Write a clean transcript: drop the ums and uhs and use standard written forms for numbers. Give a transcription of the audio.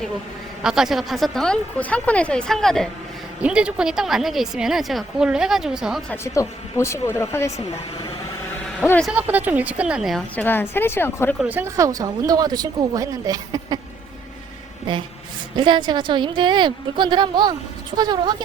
그리고 아까 제가 봤었던 그 상권에서의 상가들 임대 조건이 딱 맞는 게 있으면은 제가 그걸로 해가지고서 같이 또 모시고 오도록 하겠습니다. 오늘은 생각보다 좀 일찍 끝났네요. 제가 한 3, 4시간 걸을 걸로 생각하고서 운동화도 신고 오고 했는데 네, 일단 제가 저 임대 물건들 한번 추가적으로 확인.